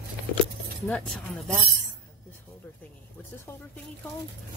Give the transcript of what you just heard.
Nuts on the back of this holder thingy. What's this holder thingy called?